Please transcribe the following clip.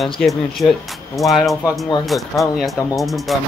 Landscaping and shit, and why I don't fucking work there currently at the moment, but I'm